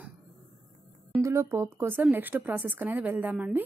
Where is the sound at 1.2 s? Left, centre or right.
Right.